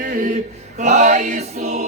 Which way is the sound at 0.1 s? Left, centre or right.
Right.